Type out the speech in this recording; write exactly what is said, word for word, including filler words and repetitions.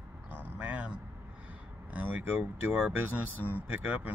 Oh man. And we go do our business and pick up and.